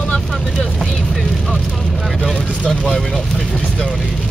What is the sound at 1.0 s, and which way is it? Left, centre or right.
Vehicle, centre.